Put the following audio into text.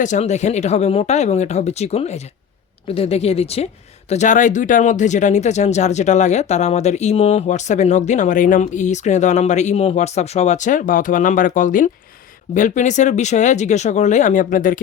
চান, দেখেন এটা হবে মোটা এবং এটা হবে চিকন। এই যে দেখিয়ে দিচ্ছি। তো যারা এই দুইটার মধ্যে যেটা নিতে চান, যার যেটা লাগে, তারা আমাদের ইমো হোয়াটসঅ্যাপে নক দিন। আমার এই স্ক্রিনে দেওয়া নাম্বারে ইমো হোয়াটসঅ্যাপ সব আছে, বা অথবা নাম্বারে কল দিন। বেলপেনিসের বিষয়ে জিজ্ঞাসা করলেই আমি আপনাদেরকে।